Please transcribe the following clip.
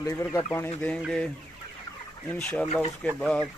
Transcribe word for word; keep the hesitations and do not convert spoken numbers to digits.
Liver का पानी देंगे इंशाअल्लाह। उसके बाद।